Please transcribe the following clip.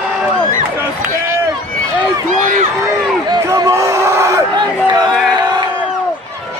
So scared! 823! Come on!